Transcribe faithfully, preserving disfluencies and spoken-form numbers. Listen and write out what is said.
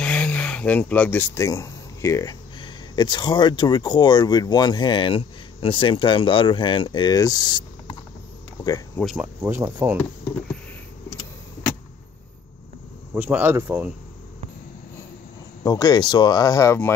And then plug this thing here. It's hard to record with one hand and at the same time the other hand is okay. Where's my where's my phone? Where's my other phone? Okay, so I have my